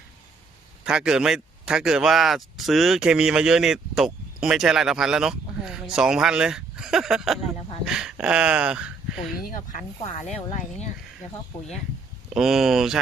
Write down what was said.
ถ้าเกิดว่าซื้อเคมีมาเยอะนี่ตกไม่ใช่ไร่ละพันแล้วเนาะ โอ้โหไม่ 2,000เลย ไม่ไร่ละพันแล้ว อ่า ปุ๋ยนี่ก็พันกว่าแล้วไร่นึงอ่ะเฉพาะปุ๋ยอ่ะ โอ้ใช่